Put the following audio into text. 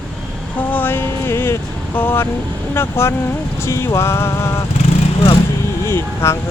คอยก่อนนะขวัญชีวา เมื่อพี่ห่าง